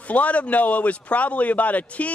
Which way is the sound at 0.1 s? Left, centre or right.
Left.